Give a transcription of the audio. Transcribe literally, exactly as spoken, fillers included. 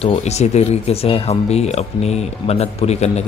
तो इसी तरीके से हम भी अपनी मन्नत पूरी करने के।